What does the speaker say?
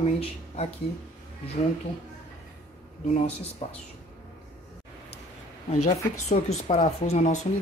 Aqui junto do nosso espaço. A gente já fixou aqui os parafusos na nossa unidade.